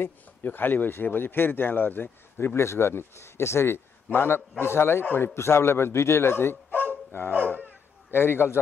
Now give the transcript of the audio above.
यो खाली भइसकेपछि फेरि त्यहाँ लगेर चाहिँ रिप्लेस गर्ने। यसरी मानव दिशालाई पनि पिसाबलाई पनि दुइटैलाई चाहिँ एग्रिकल्चर।